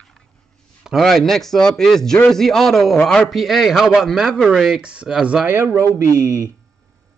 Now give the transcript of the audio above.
All right, next up is Jersey Auto or RPA. How about Mavericks? Isaiah Roby.